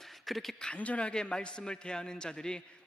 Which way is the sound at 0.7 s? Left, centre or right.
Left.